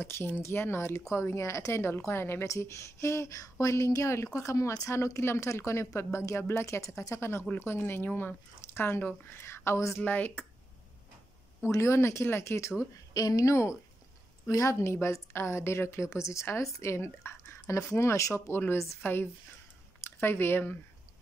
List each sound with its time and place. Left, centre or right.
0.0 s speech: left
2.4 s a woman's voice: left
10.0 s speech: left
11.6 s speech: left
13.1 s a woman's voice: left
14.5 s a woman's voice: left